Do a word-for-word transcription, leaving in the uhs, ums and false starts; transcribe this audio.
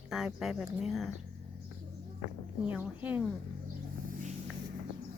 ตายไปแบบนี้ค่ะ เหี่ยวแห้ง